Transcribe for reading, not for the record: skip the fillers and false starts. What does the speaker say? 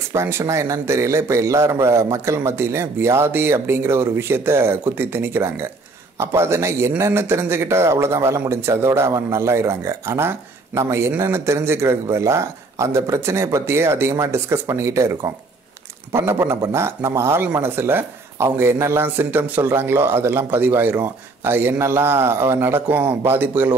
எக்ஸ்பான்ஷனாக என்னன்னு தெரியல, இப்போ எல்லாரும் மக்கள் மத்தியிலையும் வியாதி அப்படிங்கிற ஒரு விஷயத்த குத்தி திணிக்கிறாங்க. அப்போ அதுனா என்னென்னு தெரிஞ்சுக்கிட்டால் அவ்வளோதான், வேலை முடிஞ்சு, அதோட அவன் நல்லாயிடுறாங்க. ஆனால் நம்ம என்னென்னு தெரிஞ்சுக்கிறதுக்கு பதிலாக அந்த பிரச்சனையை பற்றியே அதிகமாக டிஸ்கஸ் பண்ணிக்கிட்டே இருக்கோம். பண்ண பண்ண பண்ண நம்ம ஆள் மனசில் அவங்க என்னெல்லாம் சிம்டம்ஸ் சொல்கிறாங்களோ அதெல்லாம் பதிவாயிரும், என்னெல்லாம் நடக்கும் பாதிப்புகள்.